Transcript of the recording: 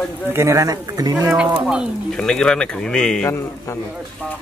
Kene rene genine yo. Kene iki rene genine. Kan anu.